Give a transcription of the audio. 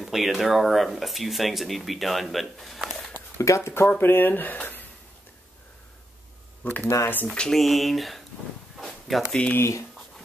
Completed. There are a few things that need to be done, but we got the carpet in, looking nice and clean. Got the